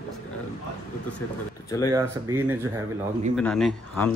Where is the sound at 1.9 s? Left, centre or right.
Centre.